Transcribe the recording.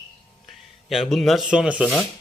Yani bunlar sonra sonra.